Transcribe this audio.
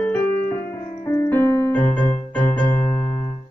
(no speech)